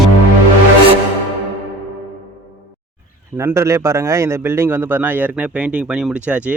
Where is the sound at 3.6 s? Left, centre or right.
Right.